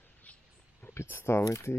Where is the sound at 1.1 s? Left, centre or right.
Left.